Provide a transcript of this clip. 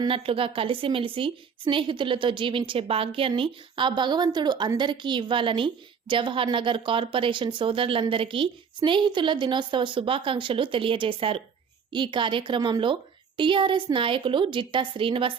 అన్నట్లుగా కలిసిమెలిసి స్నేహితులతో జీవించే భాగ్యాన్ని ఆ భగవంతుడు అందరికీ ఇవ్వాలని జవహర్ నగర్ కార్పొరేషన్ సోదరులందరికీ స్నేహితుల దినోత్సవ శుభాకాంక్షలు తెలియజేశారు. ఈ కార్యక్రమంలో టీఆర్ఎస్ నాయకులు జిట్టా శ్రీనివాస్.